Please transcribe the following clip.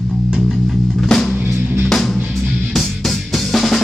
(no speech)